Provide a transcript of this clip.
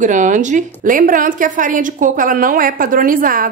Grande. Lembrando que a farinha de coco, ela não é padronizada.